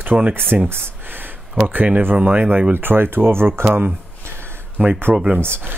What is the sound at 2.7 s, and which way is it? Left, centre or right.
Speech, right.